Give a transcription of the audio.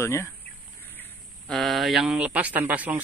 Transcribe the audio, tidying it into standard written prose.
Yang lepas tanpa.